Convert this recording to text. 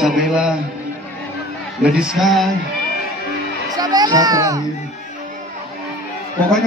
Isabella, Ladiska, saat terakhir. Pokoknya.